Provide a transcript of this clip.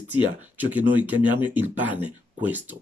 Ciò che noi chiamiamo il pane, questo.